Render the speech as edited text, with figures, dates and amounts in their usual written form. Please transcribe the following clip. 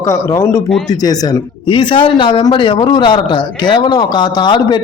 ఒక రౌండ్ పూర్తి చేశాను. ఈసారి నా వెంబడి ఎవరూ రారట. కేవలం ఒక తాడు.